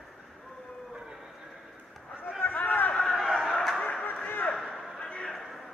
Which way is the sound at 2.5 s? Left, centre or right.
Left.